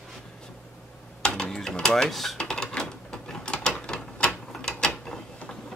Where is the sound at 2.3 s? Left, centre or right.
Centre.